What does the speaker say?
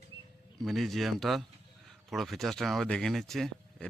Mini জিএমটা পুরো ফিচার্সটা আমি দেখে নিচ্ছি।